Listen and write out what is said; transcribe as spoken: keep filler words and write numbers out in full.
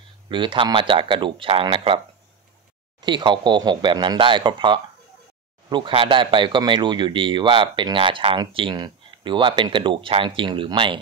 หรือทำมาจากกระดูกช้างนะครับ ที่เขาโกหกแบบนั้นได้ก็เพราะ ลูกค้าได้ไปก็ไม่รู้อยู่ดีว่าเป็นงาช้างจริง หรือว่าเป็นกระดูกช้างจริงหรือไม่